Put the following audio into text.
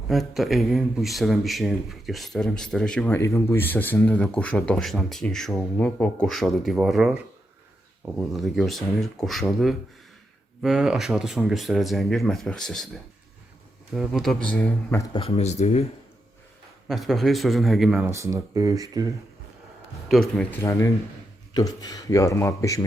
Hətta evin bu hissədən bir şey göstərim sizlərə ki, evin bu hissəsində də qoşa daşla inşa olunub. O qoşadır divarlar. O burada da görsənir, qoşadır. Və aşağıda son göstərəcəyim yer mətbəx hissəsidir. Və bu da bizim mətbəximizdir. Mətbəxi sözün həqiqi mənasında böyükdür. 4 metrənin 4,5 5.